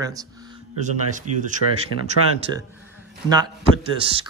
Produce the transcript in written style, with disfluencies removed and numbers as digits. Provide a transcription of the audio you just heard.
There's a nice view of the trash can. I'm trying to not put this